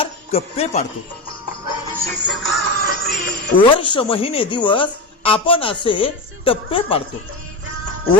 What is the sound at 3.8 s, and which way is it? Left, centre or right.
A woman's voice, centre.